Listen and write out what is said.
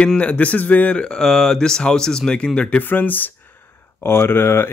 This is where this house is making the difference. और।